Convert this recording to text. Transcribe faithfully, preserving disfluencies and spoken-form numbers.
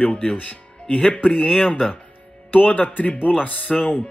Meu Deus, e repreenda toda tribulação.